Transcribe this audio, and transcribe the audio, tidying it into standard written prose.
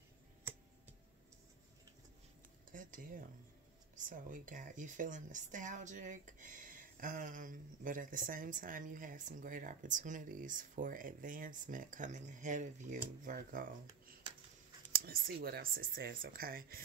Good deal. So we got you feeling nostalgic, but at the same time, you have some great opportunities for advancement coming ahead of you, Virgo. Let's see what else it says, okay?